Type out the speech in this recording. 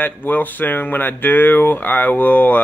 Will soon. When I do, I will